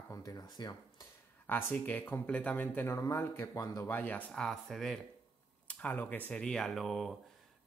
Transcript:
Continuación. Así que es completamente normal que cuando vayas a acceder a lo que sería los